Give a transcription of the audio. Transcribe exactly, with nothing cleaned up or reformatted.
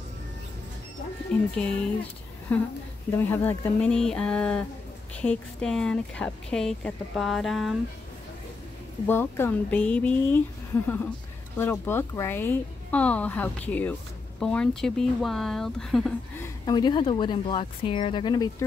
Engaged. Then we have like the mini uh, cake stand, cupcake at the bottom. Welcome, baby. Little book, right? Oh, how cute. Born to be wild. And we do have the wooden blocks here. They're gonna be three.